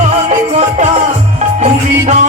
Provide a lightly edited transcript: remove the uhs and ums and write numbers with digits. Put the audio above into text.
কথা তুমি।